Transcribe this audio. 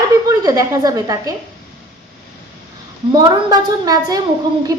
বিপরীতে দেখা যাবে তাকে? মরণ বাঁচন ম্যাচে মুখোমুখি।